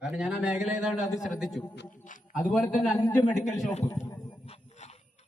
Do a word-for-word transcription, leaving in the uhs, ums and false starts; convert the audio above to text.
കാരണം ഞാൻ ആ മേഖല ഏതാണ്ട് അത് ശ്രദ്ധിച്ചു. അതുപോലെ തന്നെ അഞ്ച് മെഡിക്കൽ ഷോപ്പ്.